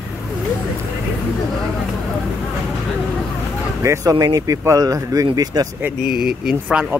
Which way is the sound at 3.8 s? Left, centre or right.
Right.